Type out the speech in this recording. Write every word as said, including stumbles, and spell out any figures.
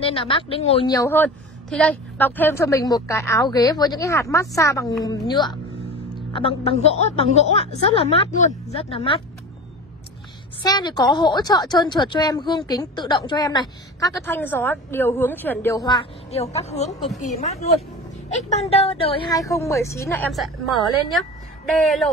Nên là bác đi ngồi nhiều hơn. Thì đây, bọc thêm cho mình một cái áo ghế với những cái hạt massage bằng nhựa, à, bằng bằng gỗ, bằng gỗ ạ, rất là mát luôn, rất là mát. Xe thì có hỗ trợ trơn trượt cho em, gương kính tự động cho em này, các cái thanh gió điều hướng chuyển điều hòa, điều các hướng cực kỳ mát luôn. Xpander đời hai không một chín là em sẽ mở lên nhá. Đề lộ.